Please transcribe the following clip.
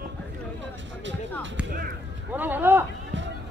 와라 와라.